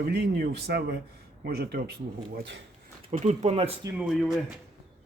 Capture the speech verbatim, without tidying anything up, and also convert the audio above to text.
В лінію, все ви можете обслуговувати. Отут понад стіною ви.